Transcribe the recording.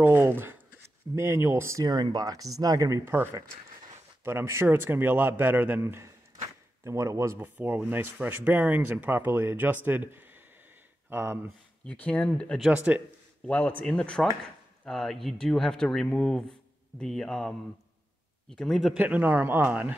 Old manual steering box. It's not going to be perfect, but I'm sure it's going to be a lot better than what it was before, with nice fresh bearings and properly adjusted. You can adjust it while it's in the truck. You do have to remove the, you can leave the pitman arm on.